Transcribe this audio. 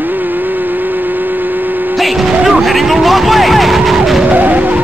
Hey, you're heading the wrong way!